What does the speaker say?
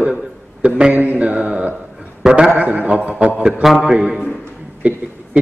The main production of the country. It